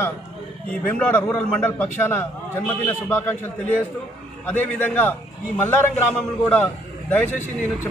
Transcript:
ఈ వేములవాడ రూరల్ మండల్ పక్షాన జన్మదిన శుభాకాంక్షలు తెలియజేస్తూ, అదేవిధంగా ఈ మల్లారం గ్రామంలో కూడా దయచేసి నేను